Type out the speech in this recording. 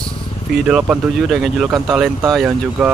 V87 dengan julukan Talenta yang juga